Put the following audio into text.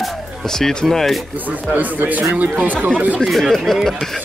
We'll see you tonight. This is extremely post-COVID.